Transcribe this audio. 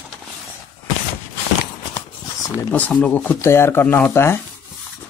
Syllabus हम लोग को खुद तैयार करना होता है।